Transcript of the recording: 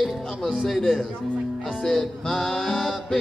I'm gonna say this. I said, my